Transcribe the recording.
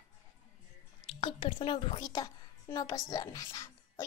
Ay, perdona, brujita. No pasa nada. Ay.